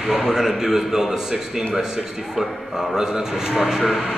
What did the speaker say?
What we're going to do is build a 16 by 60 foot residential structure.